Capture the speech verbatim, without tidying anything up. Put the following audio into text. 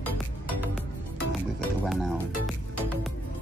Không biết cái tiểu bang nào.